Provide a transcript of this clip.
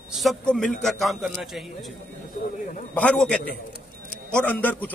सबको मिलकर काम करना चाहिए। बाहर वो कहते हैं और अंदर कुछ।